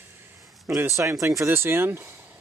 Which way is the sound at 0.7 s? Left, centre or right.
Right.